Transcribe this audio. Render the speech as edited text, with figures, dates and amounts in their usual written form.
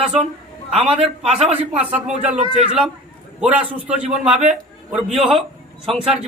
প্রশাসন আমাদের পাশাপাশি 5-7 মৌজার লোক চেয়েছিলাম ওরা সুস্থ জীবন ভাবে, ওর বিয়ে হোক, সংসার।